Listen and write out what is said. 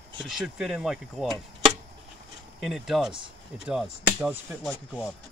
But it should fit in like a glove. And it does. It does. It does fit like a glove.